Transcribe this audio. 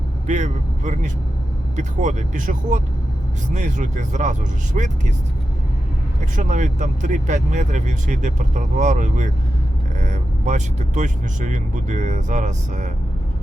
Верніш, підходить пішоход, знижуйте зразу ж швидкість. Якщо навіть там 3-5 метрів він ще йде по тротуару, і ви бачите точно, що він буде зараз.